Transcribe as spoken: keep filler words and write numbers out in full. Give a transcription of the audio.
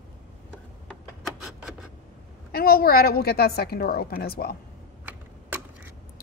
And while we're at it, we'll get that second door open as well.